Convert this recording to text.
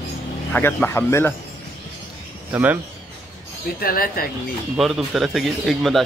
حاجات محمله. تمام. ب 3 جنيه. برضه ب 3 جنيه. اجمد.